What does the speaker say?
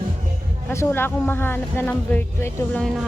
Kaso wala akong mahanap na number 2. Ito lang yung.